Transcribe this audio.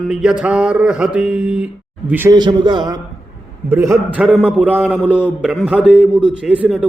యథార్హతి. విశేషముగా బృహద్ధర్మ పురాణములో బ్రహ్మదేవుడు చేసినటువంటి